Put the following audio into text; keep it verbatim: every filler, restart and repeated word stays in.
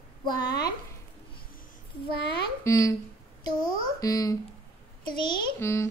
One, one, two, three.